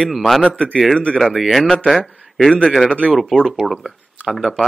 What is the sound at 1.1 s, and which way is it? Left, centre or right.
Speech, centre.